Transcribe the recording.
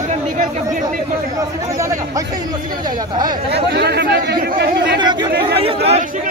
Legal के gate नहीं खोल। यूनिवर्सिटी में जाया जाता है।